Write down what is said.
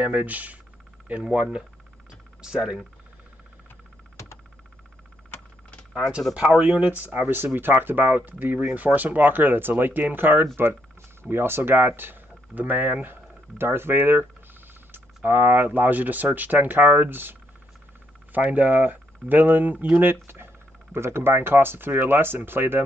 Damage in one setting. Onto the power units. Obviously, we talked about the Reinforcement Walker. That's a late game card, but we also got the man, Darth Vader. Allows you to search 10 cards, find a villain unit with a combined cost of 3 or less, and play them.